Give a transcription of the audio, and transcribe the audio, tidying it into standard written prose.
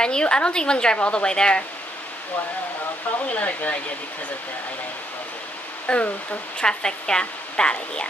And you, I don't think you want to drive all the way there. Well, probably not a good idea because of the I-90 closing. Oh, the traffic, yeah, bad idea.